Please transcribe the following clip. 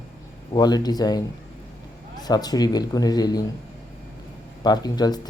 ওয়ালের design, সাতসিঁড়ি বেলকনির railing, parking tiles.